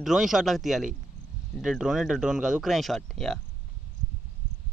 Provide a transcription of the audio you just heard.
Drone shot లాగా తీయాలి. Drone అంటే డ్రోన్ కాదు, crane shot. Yeah.